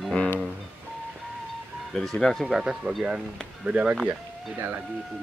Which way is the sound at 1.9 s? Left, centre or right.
Centre.